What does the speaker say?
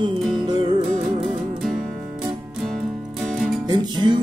And you.